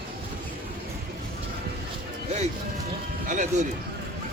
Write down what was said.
એ હાલે દોરી.